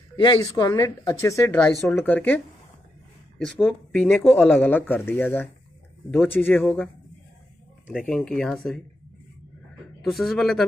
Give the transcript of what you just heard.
या इसको हमने अच्छे से ड्राई सोल्ड करके इसको पीने को अलग अलग कर दिया जाए। दो चीज़ें होगा, देखेंगे कि यहाँ से भी। तो सबसे पहले तो।